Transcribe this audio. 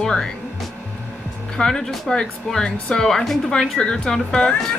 Kind of just by exploring. So I think the Vine triggered sound effect.